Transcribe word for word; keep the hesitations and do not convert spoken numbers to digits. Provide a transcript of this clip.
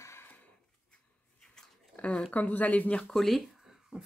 Euh, quand vous allez venir coller, en